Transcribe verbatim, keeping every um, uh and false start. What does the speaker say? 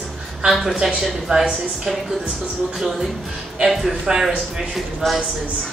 Hand protection devices, chemical disposable clothing, air purifying respiratory devices.